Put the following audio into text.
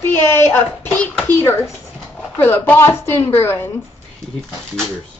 Of Pete Peeters for the Boston Bruins. Pete Peeters.